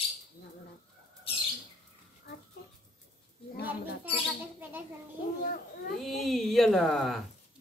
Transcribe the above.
Biar bisa pakai sepeda sendiri. Iyalah.